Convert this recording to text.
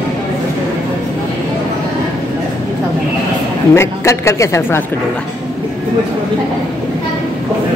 मैं कट करके सरफराज को दूंगा।